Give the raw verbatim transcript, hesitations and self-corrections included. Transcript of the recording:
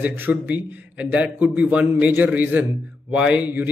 It should be, and that could be one major reason why urine.